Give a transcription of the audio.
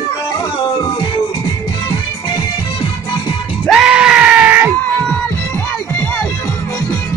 Hey!